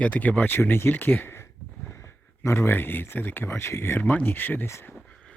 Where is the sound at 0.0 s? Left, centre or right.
Left.